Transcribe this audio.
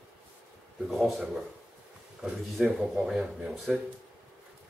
Le grand savoir. Quand je vous disais on ne comprend rien, mais on sait.